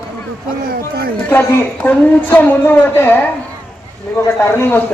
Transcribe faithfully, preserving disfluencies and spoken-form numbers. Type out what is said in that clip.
ఇట్లా దీ- కొంచెం ముందు పోతే మీకు ఒక టర్నింగ్ వస్తుంది.